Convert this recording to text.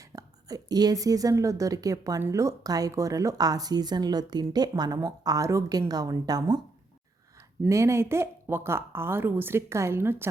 ఏ సీజన్లో దొరికే పండ్లు, కాయగూరలు ఆ సీజన్లో తింటే మనము ఆరోగ్యంగా ఉంటాము. నేనైతే ఒక 6 ఉసిరికాయలను.